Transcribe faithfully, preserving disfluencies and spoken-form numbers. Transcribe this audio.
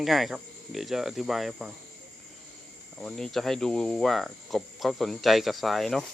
ง่ายๆครับ เดี๋ยวจะอธิบายให้ฟัง วันนี้จะให้ดูว่ากบเขาสนใจกับทรายเนาะ